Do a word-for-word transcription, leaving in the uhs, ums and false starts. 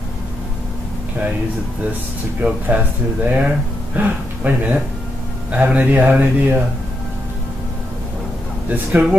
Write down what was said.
Can I use it this to go past through there? Wait a minute. I have an idea, I have an idea. This could work.